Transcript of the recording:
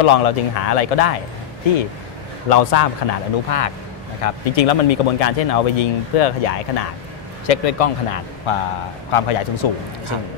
ดลองเราจึงหาอะไรก็ได้ที่ เราทราบขนาดอนุภาคนะครับจริงๆแล้วมันมีกระบวนการเช่นเอาไปยิงเพื่อขยายขนาดเช็คด้วยกล้องขนาด ความขยายสูงๆซึ่ง